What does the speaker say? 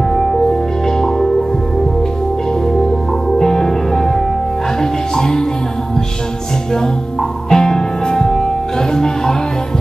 I've been pretending all my shots are blown. Cover my heart up.